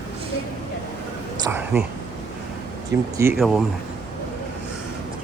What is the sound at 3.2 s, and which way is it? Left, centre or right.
Speech, centre.